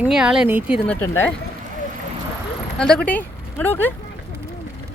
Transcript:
ഇങ്ങനെ ആൾ എണീറ്റിരുന്നിട്ടുണ്ടേ. എന്താ കുട്ടി, ഇങ്ങോട്ട് നോക്ക്.